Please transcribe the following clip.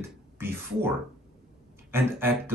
Before and at the